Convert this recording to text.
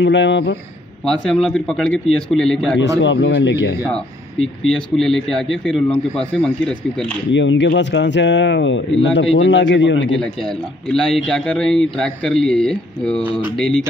बुलाया वहाँ पर? वहाँ से हमला फिर पकड़ के पीएस को ले लेके आ गए। पीएस को आप लोगों ने लेके आए? हाँ, पीएस को ले लेके आके फिर उन लोगों के पास से मंकी रेस्क्यू कर लिया। ये उनके पास कहाँ से आया, मतलब कौन ला के दिया उनको? लेके आया। इला ये क्या कर रहे हैं, ट्रैक कर लिए ये डेली।